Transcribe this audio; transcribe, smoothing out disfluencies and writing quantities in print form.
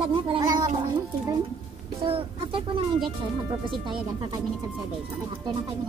Lagnat, wala na po ano, fever. So, after po ng injection, magpo-proceed tayo dyan for 5 minutes observation. After ng 5 minutes,